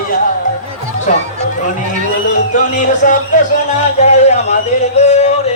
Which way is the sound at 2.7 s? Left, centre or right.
Left.